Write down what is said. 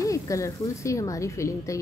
एक कलरफुल सी हमारी फिलिंग तैयार।